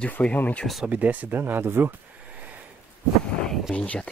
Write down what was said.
Foi realmente um sobe e desce danado, viu? A gente já